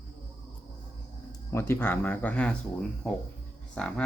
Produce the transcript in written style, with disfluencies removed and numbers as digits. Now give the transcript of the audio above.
งวดที่ผ่านมาก็506 35